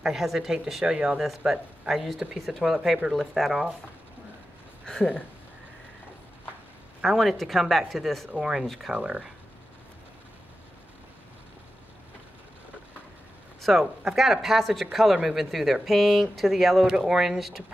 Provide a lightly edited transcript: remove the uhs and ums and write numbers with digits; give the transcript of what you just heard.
I hesitate to show you all this, but I used a piece of toilet paper to lift that off. I want it to come back to this orange color. So I've got a passage of color moving through there, pink to the yellow to orange to